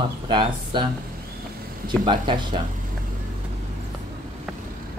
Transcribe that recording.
Praça de Bacaxá.